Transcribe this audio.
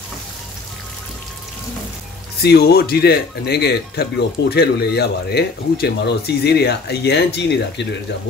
ဆီကိုဒီတဲ့အနည်းငယ်ထပ်ပြီးတော့ပို့ထည့်လို့လည်းရပါတယ်။အခုချိန်မှာတော့ဆီဈေးတွေကအရမ်းကြီးနေတာဖြစ်တဲ့အတွက်ကြောင့်